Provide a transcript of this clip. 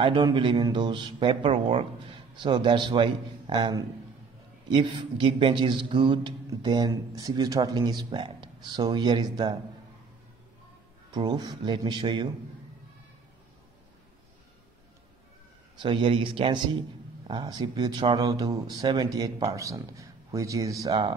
I don't believe in those paperwork, so that's why if Geekbench is good, then CPU throttling is bad. So here is the proof. Let me show you. So here you can see CPU throttle to 78%, which is